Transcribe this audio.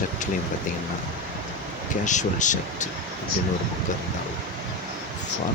ஷர்ட்லேயும் பார்த்தீங்கன்னா casual shirt அப்படின்னு ஒரு பக்கம் இருந்தாலும்.